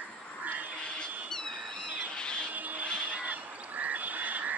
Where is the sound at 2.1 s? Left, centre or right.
Centre.